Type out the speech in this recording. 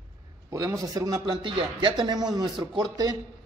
Podemos hacer una plantilla. Ya tenemos nuestro corte.